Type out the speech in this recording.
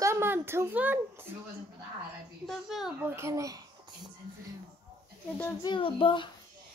Come on to one. If it wasn't for that, I'd be The available connect. Insensitive. The available.